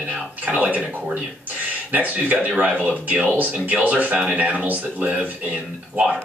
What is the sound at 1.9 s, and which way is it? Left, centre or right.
Speech, right.